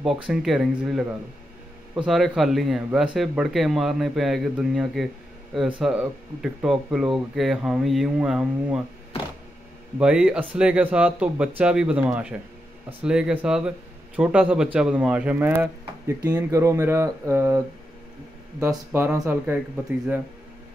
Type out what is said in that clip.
Boxing के rings भी लगा लो, वो सारे खाली हैं। वैसे बड़के मारने पे आएंगे दुनिया के टिकटॉक पे लोग के हम ये हैं, हम वो हैं। भाई असले के साथ तो बच्चा भी बदमाश है, असले के साथ छोटा सा बच्चा बदमाश है। मैं यकीन करो, मेरा 10-12 साल का एक भतीजा है।